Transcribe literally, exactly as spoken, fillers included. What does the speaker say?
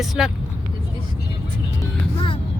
Snack.